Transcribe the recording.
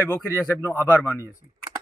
બોખીરિયા સાહેબનો આભાર માનીએ છીએ.